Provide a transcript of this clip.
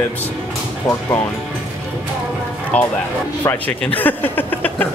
Ribs, pork bone, all that. Fried chicken.